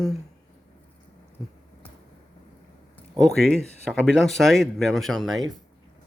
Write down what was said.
Okay, sa kabilang side, meron siyang knife.